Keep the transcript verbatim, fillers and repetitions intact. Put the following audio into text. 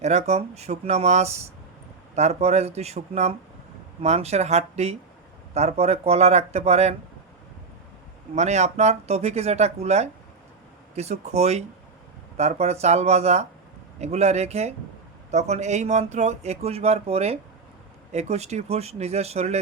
এরকম শুকনা মাছ, তারপরে যদি শুকনা মাংসের হাড্ডি, তারপরে কলা রাখতে পারেন, মানে আপনার তৌফিকে যেটা কুলায়, কিছু খই, তারপরে চাল ভাজা, এগুলা রেখে তখন এই মন্ত্র একুশ বার পরে একুশটি ফুস নিজের শরীরে।